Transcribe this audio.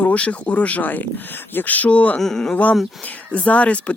Хороших урожаїв. Якщо вам зараз